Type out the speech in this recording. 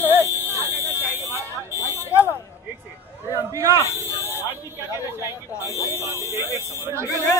क्या कहना चाहेंगे? एक सेकंड। भारती क्या कहना चाहेंगे? एक।